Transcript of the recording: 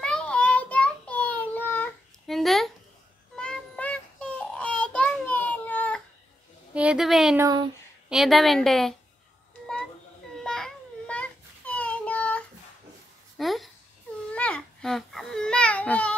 എന്ത്? ഏത് വേണോ? ഏതാ വേണ്ടേ? ആ.